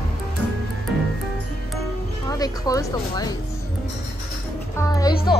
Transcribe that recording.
Oh, they closed the lights. Are you still